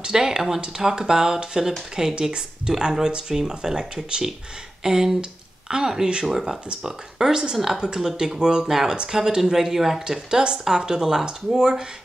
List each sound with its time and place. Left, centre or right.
0.0 s speech: centre
7.2 s speech: centre